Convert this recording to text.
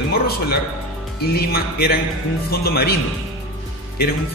El Morro Solar y Lima eran un fondo marino. Eran un